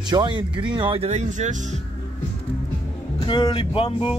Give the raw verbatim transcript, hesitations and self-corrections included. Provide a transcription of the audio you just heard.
Giant green hydrangeas. Curly bamboo.